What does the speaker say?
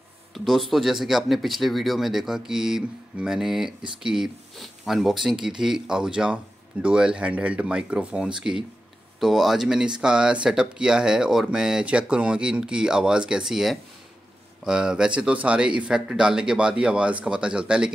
तो दोस्तों, जैसे कि आपने पिछले वीडियो में देखा कि मैंने इसकी अनबॉक्सिंग की थी आहूजा dual handheld microphones की। तो आज मैंने इसका सेटअप किया है और मैं चेक करूँगा कि इनकी आवाज़ कैसी है। वैसे तो सारे इफ़ेक्ट डालने के बाद ही आवाज़ का पता चलता है, लेकिन।